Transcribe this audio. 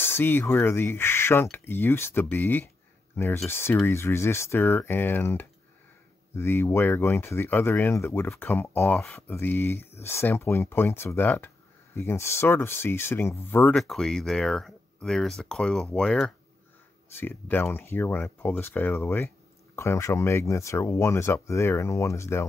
See where the shunt used to be, and there's a series resistor and the wire going to the other end that would have come off the sampling points of that. You can sort of see sitting vertically there, there's the coil of wire. See it down here when I pull this guy out of the way. Clamshell magnets are, one is up there and one is down.